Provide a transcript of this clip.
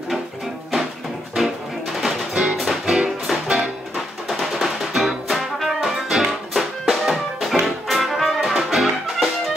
(no speech)